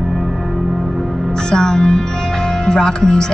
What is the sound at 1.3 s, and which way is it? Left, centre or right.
Speech, left.